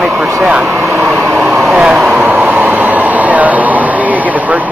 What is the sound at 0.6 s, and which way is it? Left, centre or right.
Speech, right.